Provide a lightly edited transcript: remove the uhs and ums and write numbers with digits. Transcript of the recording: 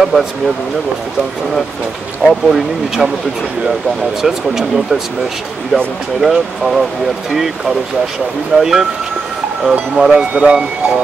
Բայց միևնույն է, ոստիկանությունը ապօրինի միջամտություն իրականացրեց, խոչընդոտեց մեր իրավունքները, խաղաղ երթի, քարոզարշավի նաև, գումարած դրան։